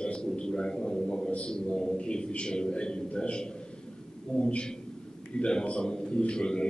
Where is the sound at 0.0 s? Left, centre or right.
Left.